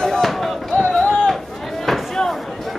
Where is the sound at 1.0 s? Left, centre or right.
Left.